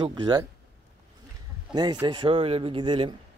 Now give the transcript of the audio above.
Çok güzel. Neyse şöyle bir gidelim.